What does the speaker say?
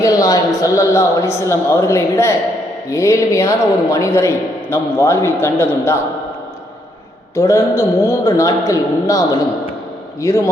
நாயகம் ஸல்லல்லாஹு அலைஹி வஸல்லம் அவர்களை விட ஏழ்மையான ஒரு மனிதரை நம் வாழ்வில் கண்டதுண்டா? தொடர்ந்து 3 நாட்கள் உண்ணாமலும் இரு